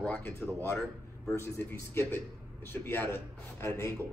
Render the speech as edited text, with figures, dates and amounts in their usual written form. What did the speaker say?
Rock into the water versus if you skip it, it should be at an angle.